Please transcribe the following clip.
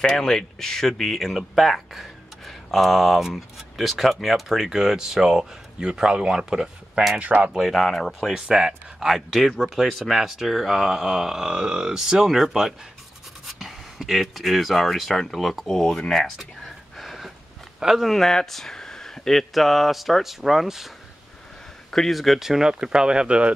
Fan blade should be in the back. This cut me up pretty good, so you would probably want to put a fan shroud blade on and replace that. I did replace the master cylinder, but it is already starting to look old and nasty. Other than that, it starts, runs. Could use a good tune-up. Could probably have the